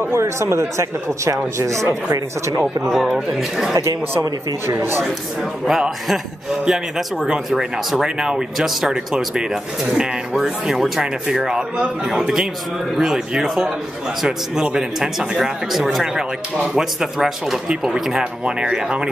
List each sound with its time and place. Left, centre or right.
0.0 s speech: right
2.8 s speech: centre
4.6 s speech: right
5.7 s speech: centre